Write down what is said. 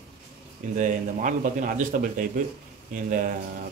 இந்த மாடல் பார்த்தீங்கன்னா adjustable type. இந்த